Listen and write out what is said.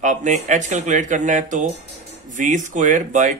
आपने h calculate करना है तो v square by